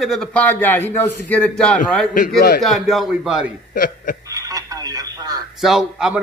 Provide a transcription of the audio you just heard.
To the pond guy, he knows to get it done, right? We get it done, don't we, buddy? Yes, sir. So I'm going